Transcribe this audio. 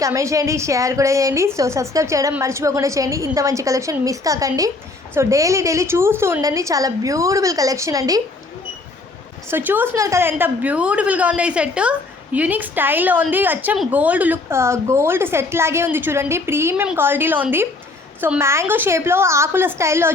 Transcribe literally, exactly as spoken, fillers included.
Comment చేయండి, share కూడా చేయండి. సో సబ్స్క్రైబ్ చేయడం మర్చిపోకుండా చేయండి. ఇంత మంచి కలెక్షన్ మిస్ కాకండి. So daily daily చూస్తూ ఉండండి. చాలా బ్యూటిఫుల్ కలెక్షన్ అండి. సో చూస్తున్నారు కదా, ఎంత బ్యూటిఫుల్గా ఉంది ఈ సెట్. యూనిక్ స్టైల్లో ఉంది. అచ్చం gold look, gold set లాగే ఉంది చూడండి. ప్రీమియం క్వాలిటీలో ఉంది. సో మ్యాంగో షేప్లో, ఆకుల స్టైల్లో.